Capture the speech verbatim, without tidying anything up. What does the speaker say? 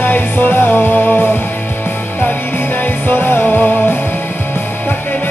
ない空を、限りない空を駆け。